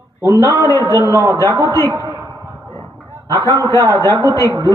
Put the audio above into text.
উন্নয়নের জন্য, জাগতিক আকাঙ্ক্ষা, জাগতিক।